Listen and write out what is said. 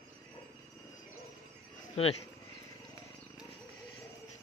Oi.